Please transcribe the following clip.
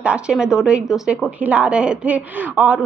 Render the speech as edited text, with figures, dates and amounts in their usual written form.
बताशे में दोनों एक दूसरे को खिला रहे थे और।